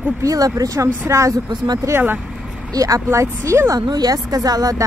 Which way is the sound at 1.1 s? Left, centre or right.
Right.